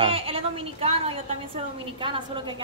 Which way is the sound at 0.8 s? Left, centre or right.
Centre.